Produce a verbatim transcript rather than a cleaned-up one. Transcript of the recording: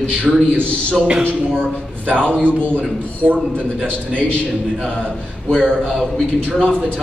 Journey is so much more valuable and important than the destination, uh, where uh, we can turn off the